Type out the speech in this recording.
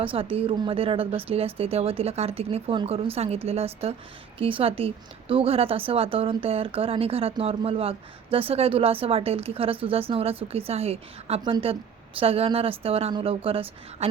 स्वाती रूममध्ये रडत बसलेली असते तेव्हा तिला कार्तिकने फोन करून सांगितलेलं असतं की स्वाती, तू घरात असं वातावरण तयार कर आणि घरात नॉर्मल वाग, जसं काही तुला असं वाटेल की खरंच तुझाच नवरा चुकीचा आहे, आपण त्या सगळ्यांना रस्त्यावर आणू लवकरच. आणि.